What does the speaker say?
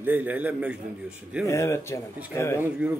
Leyla ile Mecnun diyorsun değil mi? Evet canım. Hiç kavganız gürültü.